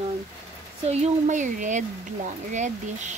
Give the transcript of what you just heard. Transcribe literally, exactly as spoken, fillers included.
So, yung may red lang, reddish.